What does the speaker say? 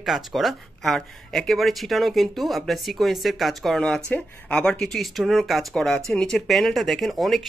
কাজ করা, আর একেবারে ছিটানো কিন্তু আপনার সিকোয়েন্সের কাজ করানো আছে, আবার কিছু স্টোনেরও কাজ করা আছে। নিচের প্যানেলটা দেখেন অনেক।